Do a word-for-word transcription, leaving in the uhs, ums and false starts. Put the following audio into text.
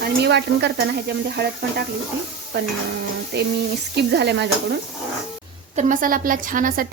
आणि मी वाटण करताना ह्याच्यामध्ये हळद पण टाकली होती, पण ते मी स्किप झाले माझ्याकडून. तर मसाला आपला छान असा.